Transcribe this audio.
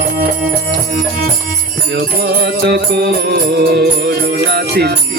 Priyabrat Karuna.